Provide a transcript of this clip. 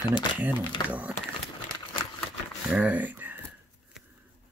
Couldn't handle the dog. All right.